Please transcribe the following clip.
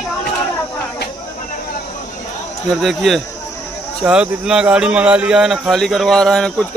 इधर देखिए चारों इतना गाड़ी मंगा लिया है, ना खाली करवा रहा है ना कुछ।